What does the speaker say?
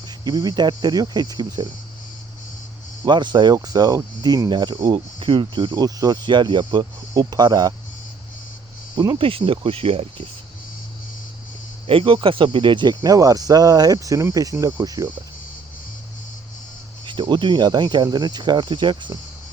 Gibi bir dertleri yok hiç kimsenin. Varsa yoksa o dinler, o kültür, o sosyal yapı, o para. Bunun peşinde koşuyor herkes. Ego kasabilecek ne varsa hepsinin peşinde koşuyorlar. İşte o dünyadan kendini çıkartacaksın.